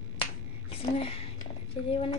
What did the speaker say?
Sebenarnya jadi warna.